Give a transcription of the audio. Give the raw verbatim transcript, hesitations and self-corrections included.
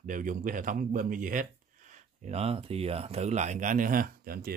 Đều dùng cái hệ thống bơm như vậy hết. Thì đó, thì thử lại một cái nữa ha cho anh chị.